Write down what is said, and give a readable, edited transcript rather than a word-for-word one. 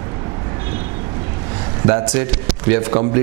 That's it. We have completed.